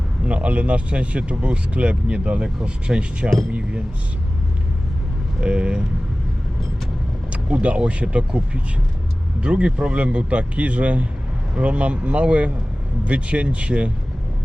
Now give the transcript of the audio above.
No ale na szczęście tu był sklep niedaleko z częściami, więc udało się to kupić. Drugi problem był taki, że on ma małe wycięcie.